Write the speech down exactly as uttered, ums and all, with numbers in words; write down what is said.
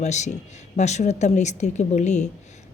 বাসি। বাসরাতে আমরা স্ত্রীকে বলি।